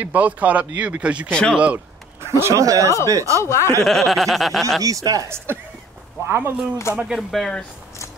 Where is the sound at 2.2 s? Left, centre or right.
Right.